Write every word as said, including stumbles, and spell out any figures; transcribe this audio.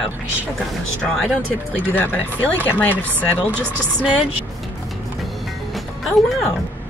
I should have gotten a straw. I don't typically do that, but I feel like it might have settled just a smidge. Oh, wow.